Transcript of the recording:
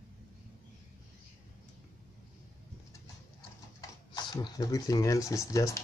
So everything else is just